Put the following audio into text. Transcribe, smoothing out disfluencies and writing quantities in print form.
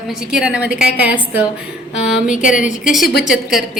म्हणजे किराण्यामध्ये काय काय असतं, मी किराण्याची कशी बचत करते.